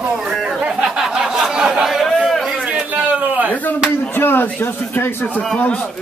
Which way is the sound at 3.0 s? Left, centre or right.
Right.